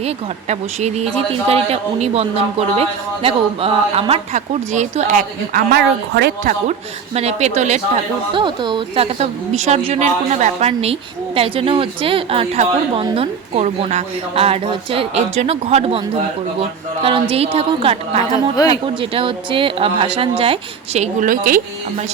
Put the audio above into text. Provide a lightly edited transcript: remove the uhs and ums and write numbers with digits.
ঘরটা বসিয়ে দিয়েছি, তিলকারিটা উনি বন্ধন করবে। দেখো, আমার ঠাকুর যেহেতু আমার ঘরের ঠাকুর, মানে পেতলের ঠাকুর, তো তো তাকে তো বিসর্জনের কোনো ব্যাপার নেই, তাই জন্য হচ্ছে ঠাকুর বন্ধন করব না। আর হচ্ছে এর জন্য ঘট বন্ধন করব, কারণ যেই ঠাকুর কাঠামোর ঠাকুর যেটা হচ্ছে ভাসান যায় সেইগুলোকেই মানে।